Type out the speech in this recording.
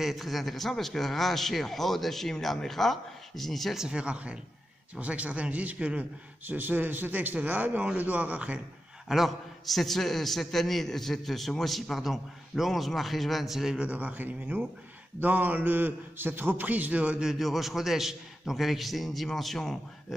Très intéressant parce que Raché Hodashim Lamecha, les initiales, ça fait Rachel. C'est pour ça que certains nous disent que ce texte-là, on le doit à Rachel. Alors, cette année, ce mois-ci, pardon, le 11 Marcheshvan, c'est la loi de Rachel Imenu. Dans cette reprise de Rosh Chodesh, donc avec une dimension